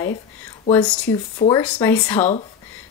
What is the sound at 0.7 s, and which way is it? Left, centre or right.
Speech, centre.